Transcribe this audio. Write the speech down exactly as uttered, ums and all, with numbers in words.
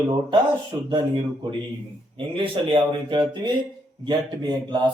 ಲೋಟ ಶುದ್ಧ ನೀರು ಕೊಡಿ. ಇಂಗ್ಲಿಷ್ ಅಲ್ಲಿ ಯಾವ ರೀತಿ ಹೇಳ್ತೀವಿ? Get me a glass.